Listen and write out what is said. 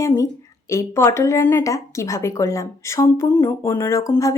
আমি এই পটল রান্নাটা কিভাবে করলাম, সম্পূর্ণ অন্যরকমভাবে।